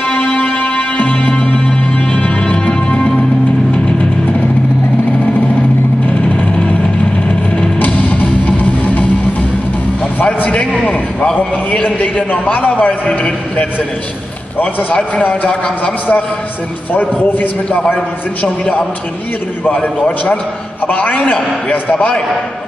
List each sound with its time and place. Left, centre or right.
0.1 s music: left
6.0 s sewing machine: left
7.8 s music: left
10.8 s a sound: left
11.7 s a man's voice: left
17.7 s a man's voice: left